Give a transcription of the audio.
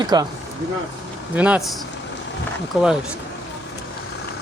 Скільки? 12. 12. Миколаївська.